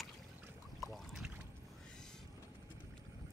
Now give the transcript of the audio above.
Wow.